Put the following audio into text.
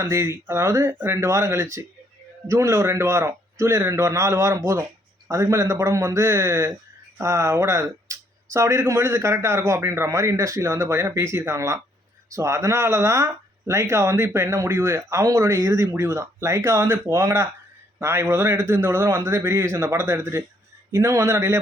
தேதி, அதாவது 2 வாரம் கழிச்சு, ஜூனில் ஒரு 2 வாரம், ஜூலை 2 வாரம், 4 வாரம் போதும். அதுக்கு மேலே எந்த படமும் வந்து ஓடாது. ஸோ அப்படி இருக்கும்பொழுது இது கரெக்டாக இருக்கும் அப்படின்ற மாதிரி இண்டஸ்ட்ரியில் வந்து பார்த்தீங்கன்னா பேசியிருக்காங்களாம். ஸோ அதனால தான் லைக்கா வந்து இப்போ என்ன முடிவு, அவங்களுடைய இறுதி முடிவு தான். லைக்கா வந்து போங்கடா, நான் இவ்வளோ தூரம் எடுத்து இந்த இவ்வளோ தூரம் வந்ததே பெரிய விஷயம், இந்த படத்தை எடுத்துகிட்டு இன்னமும் வந்து நான் டிலே.